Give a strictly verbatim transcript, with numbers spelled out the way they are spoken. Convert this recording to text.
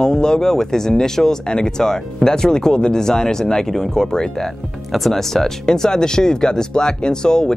Own logo with his initials and a guitar. That's really cool of the designers at Nike to incorporate that. That's a nice touch. Inside the shoe, you've got this black insole, which